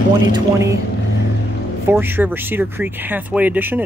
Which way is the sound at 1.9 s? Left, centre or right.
Centre.